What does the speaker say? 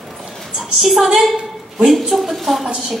자, 시선은 왼쪽부터 봐주실.